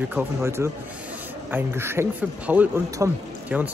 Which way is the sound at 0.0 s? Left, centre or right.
Centre.